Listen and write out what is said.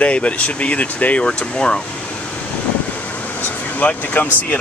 But it should be either today or tomorrow. So if you'd like to come see it,